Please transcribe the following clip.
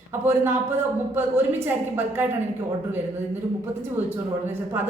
അപ്പോൾ ഒരു 40 30 ഒരുമിച്ചായിരിക്കും ബൾക്കായിട്ടാണ് എനിക്ക് ഓർഡർ വരുന്നത്. ഇന്നൊരു 35 പൊതിച്ചോറ് ഓർഡർ. ചിലപ്പോൾ അത്.